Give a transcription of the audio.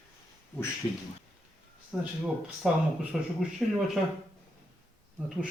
Ущільнювач. Значить, поставимо кусочок ущільнювача на ту.